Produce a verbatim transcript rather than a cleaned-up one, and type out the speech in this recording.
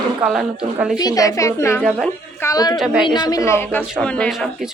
নতুন কালার, নতুন কালেকশন ব্যাগগুলো পেয়ে যাবেন। প্রতিটা ব্যাগের সাথে long belt, short belt সবকিছু।